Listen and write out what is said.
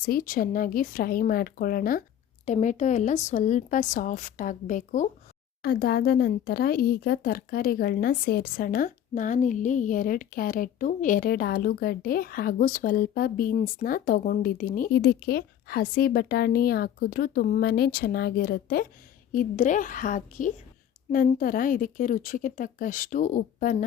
ಚೆನ್ನಾಗಿ ಫ್ರೈ ಮಾಡ್ಕೊಳ್ಳೋಣ. ಟೊಮೆಟೊ ಎಲ್ಲ ಸ್ವಲ್ಪ ಸಾಫ್ಟ್ ಆಗಬೇಕು. ಅದಾದ ನಂತರ ಈಗ ತರಕಾರಿಗಳನ್ನ ಸೇರಿಸೋಣ. ನಾನಿಲ್ಲಿ 2 ಕ್ಯಾರೆಟು, 2 ಆಲೂಗಡ್ಡೆ ಹಾಗೂ ಸ್ವಲ್ಪ ಬೀನ್ಸ್ನ ತಗೊಂಡಿದ್ದೀನಿ. ಇದಕ್ಕೆ ಹಸಿ ಬಟಾಣಿ ಹಾಕಿದ್ರೂ ತುಂಬಾ ಚೆನ್ನಾಗಿರುತ್ತೆ, ಇದ್ದರೆ ಹಾಕಿ. ನಂತರ ಇದಕ್ಕೆ ರುಚಿಗೆ ತಕ್ಕಷ್ಟು ಉಪ್ಪನ್ನು.